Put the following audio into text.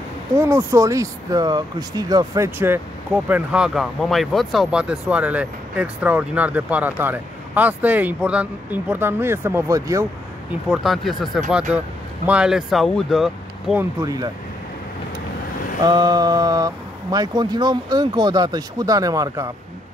Unul solist câștigă FC Copenhaga. Mă mai văd sau bate soarele extraordinar de paratare? Asta e, important, important nu e să mă văd eu, important e să se vadă, mai ales să audă ponturile. Mai continuăm încă o dată și cu Danemarca.